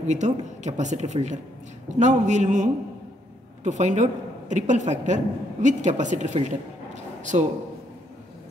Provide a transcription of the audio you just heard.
Without capacitor filter. Now we will move to find out ripple factor with capacitor filter. So